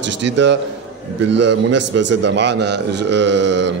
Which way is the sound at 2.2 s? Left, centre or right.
Right.